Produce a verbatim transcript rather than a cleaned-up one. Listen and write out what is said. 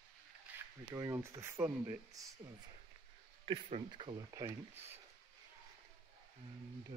We're going on to the fun bits of different colour paints, and